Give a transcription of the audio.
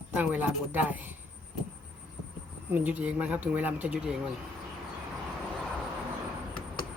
ตั้งเวลาบดได้ มันหยุดเองมันครับ ถึงเวลามันจะหยุดเองมัน